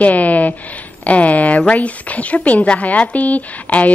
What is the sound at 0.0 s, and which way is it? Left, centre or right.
Speech, left.